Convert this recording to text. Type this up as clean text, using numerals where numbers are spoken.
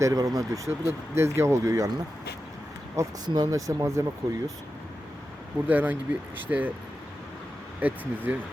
Var, onlar döşüyor. Bu da tezgah oluyor yanına. Alt kısımlarına ise malzeme koyuyoruz. Burada herhangi bir işte etinizi,